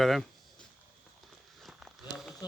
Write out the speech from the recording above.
Vereyim.